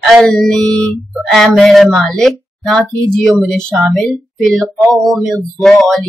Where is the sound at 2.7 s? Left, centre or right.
Left.